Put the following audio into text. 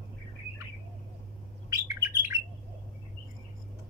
(no speech)